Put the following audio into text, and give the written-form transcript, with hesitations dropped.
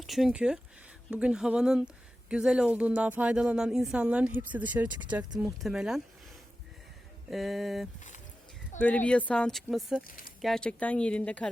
Çünkü bugün havanın güzel olduğundan faydalanan insanların hepsi dışarı çıkacaktı muhtemelen. Böyle bir yasağın çıkması gerçekten yerinde karar.